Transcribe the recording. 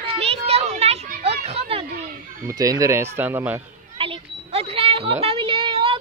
Meester mag ook Robba doen. We moeten in de rij staan, dat mag. Allee, Audrey en Robba willen ook.